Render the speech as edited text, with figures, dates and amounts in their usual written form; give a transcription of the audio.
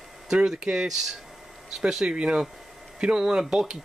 Through the case, especially, you know, if you don't want a bulky